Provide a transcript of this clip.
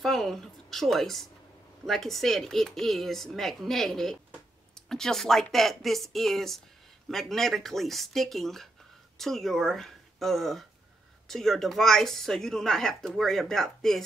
Phone of choice. Like I said, it is magnetic. Just like that, this is magnetically sticking to your device, so you do not have to worry about this.